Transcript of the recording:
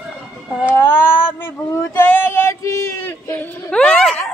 আমি ভূত হয়ে গেছি।